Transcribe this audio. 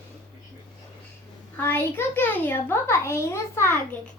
Harika görünüyor baba, eline sağlık.